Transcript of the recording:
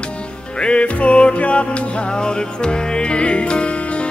They've forgotten how to pray.